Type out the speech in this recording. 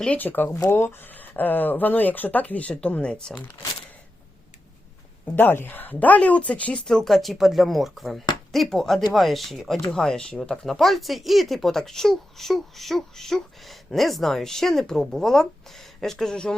Плечиках, бо воно, якщо так вішать, то мнеться. Далі. Далі оце чистилка, типу, для моркви. Типу, одягаєш її отак на пальці і типу так чух, шух, шух, шух. Не знаю, ще не пробувала. Я ж кажу, що.